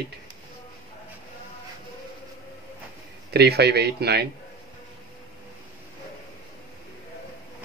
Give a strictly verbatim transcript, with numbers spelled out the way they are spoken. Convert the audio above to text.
Three five eight nine.